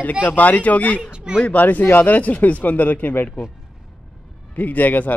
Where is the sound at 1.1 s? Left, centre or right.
Right.